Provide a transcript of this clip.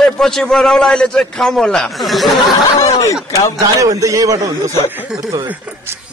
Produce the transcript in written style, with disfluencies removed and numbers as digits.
पछि बढाउला, अहिले चाहिँ खाम होला। काम जाने भने त यहीँबाट हुन्छ सर।